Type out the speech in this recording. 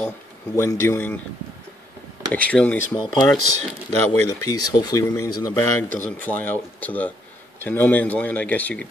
When doing extremely small parts. That way the piece hopefully remains in the bag, doesn't fly out to no man's land, I guess you could.